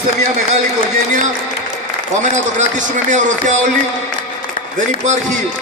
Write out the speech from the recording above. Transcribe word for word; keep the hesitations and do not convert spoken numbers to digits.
Μια μεγάλη οικογένεια. Πάμε να το κρατήσουμε μια γροθιά όλοι. Δεν υπάρχει.